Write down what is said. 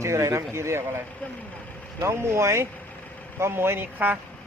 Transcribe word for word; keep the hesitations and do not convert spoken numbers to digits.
ชื่ออะไรนะเมื่อกี้เรียกอะไร น้องหมวย ก็หมวยนี่ค่ะ